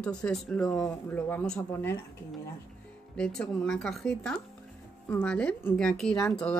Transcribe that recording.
Entonces lo vamos a poner aquí, mirad. Le he hecho como una cajita, ¿vale? Y aquí irán todas.